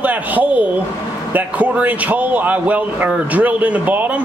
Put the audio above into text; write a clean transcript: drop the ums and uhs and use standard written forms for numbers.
That hole, that 1/4 inch hole I drilled in the bottom.